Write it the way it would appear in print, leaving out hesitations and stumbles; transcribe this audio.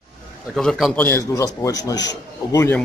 Jako że w Kantonie jest duża społeczność ogólnie.